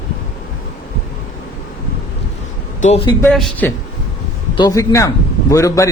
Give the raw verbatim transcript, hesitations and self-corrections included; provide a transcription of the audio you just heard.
তৌফিক ভাই আসছে, তৌফিক নাম ভৈরব বাড়ি।